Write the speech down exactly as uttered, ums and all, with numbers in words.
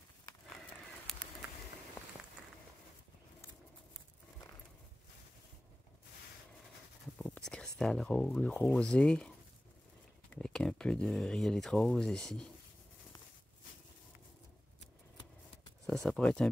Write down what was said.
Un beau petit cristal rose, rosé, avec un peu de rhyolite rose ici. Ça, ça pourrait être un